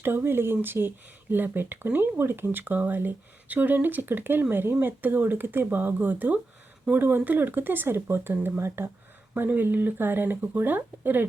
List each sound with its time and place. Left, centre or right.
0.0 s speech: right